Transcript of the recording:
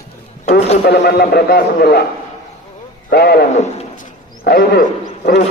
తూర్పుపల్లి మండలం, ప్రకాశం జిల్లా రావాలండి. 5 శ్రీ.